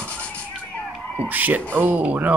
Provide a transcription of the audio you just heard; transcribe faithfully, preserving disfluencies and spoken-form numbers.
Oh shit. Oh no.